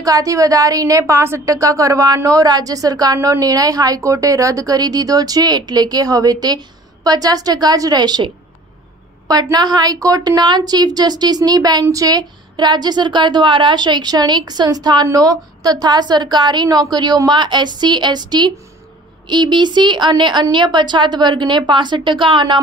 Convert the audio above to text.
ટકાથી વધારીને 65% કરવાનો રાજ્ય સરકારનો નિર્ણય હાઈકોર્ટે રદ કરી દીધો છે, એટલે કે હવે તે 50% જ રહેશે. પટના હાઈકોર્ટના ચીફ જસ્ટિસની બેન્ચે રાજ્ય સરકાર દ્વારા શૈક્ષણિક સંસ્થાનો તથા સરકારી નોકરીઓમાં SC, ST, EBC અને અન્ય પછાત વર્ગને 65% અનામત.